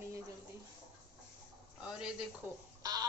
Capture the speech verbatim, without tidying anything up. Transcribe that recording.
नहीं है जल्दी। और ये देखो।